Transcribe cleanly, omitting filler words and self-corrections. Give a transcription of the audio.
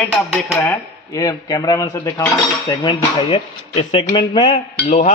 आप देख रहे हैं, ये कैमरामैन से दिखाऊंगा कि सेगमेंट दिखाइए। इस सेगमेंट में लोहा।